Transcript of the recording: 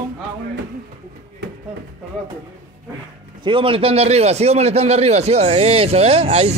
Sigo molestando arriba, sigo molestando arriba, sigo, eso, ¿eh? Ahí.